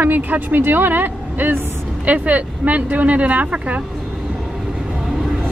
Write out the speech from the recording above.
You'd catch me doing it is if it meant doing it in Africa.